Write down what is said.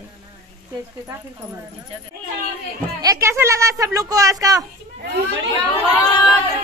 Chest का फिर कमर का। ये कैसा लगा सब लोग को आज का?